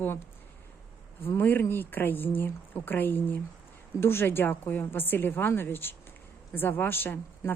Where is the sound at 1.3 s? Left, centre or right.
Left.